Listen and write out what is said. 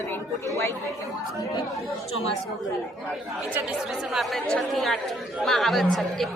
Raincoat એવું આવી ગયું એટલે મોન્સૂન એટલે ચોમાસું. પિક્ચર ડિસ્ટ્રીબ્યુશનમાં આપણે 6થી 8માં આવે જ છે. એક.